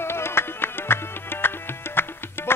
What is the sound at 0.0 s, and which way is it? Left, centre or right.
Music, left.